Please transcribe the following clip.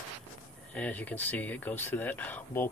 As you can see, it goes through that bulk.